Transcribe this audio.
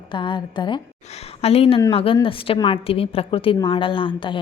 ಇರ್ತಾರೆ. ಅಲ್ಲಿ ನನ್ನ ಮಗಂದಷ್ಟೇ ಮಾಡ್ತೀವಿ, ಪ್ರಕೃತಿದು ಮಾಡಲ್ಲ ಅಂತ.